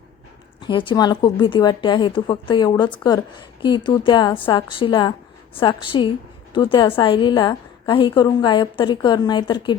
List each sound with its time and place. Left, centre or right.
0.7 s speech: centre